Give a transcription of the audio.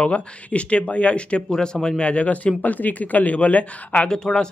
होगा, step by step पूरा समझ में आ जाएगा। सिंपल तरीके का लेवल है। आगे थोड़ा।